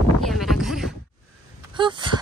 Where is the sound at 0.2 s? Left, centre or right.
Centre.